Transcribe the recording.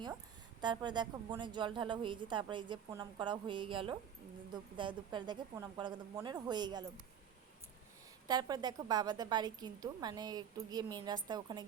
তারপরে দেখো বোনের জল ঢালা হয়েছে, তারপরে এই যে প্রণাম করা হয়ে গেল, ধূপকাঠি দেখে প্রণাম করা কিন্তু বোনের হয়ে গেল। তারপর দেখো বাবাদের বাড়ি কিন্তু মানে একটু গিয়ে মেন রাস্তা ওখানে।